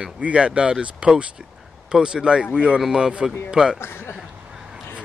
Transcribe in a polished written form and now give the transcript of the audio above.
We got daughters posted. Posted like we on the motherfucking pot.